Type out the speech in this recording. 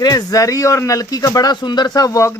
जरी और नलकी का बड़ा सुंदर सा वर्क।